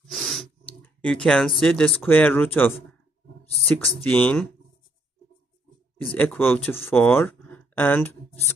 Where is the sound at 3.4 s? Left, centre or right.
Left.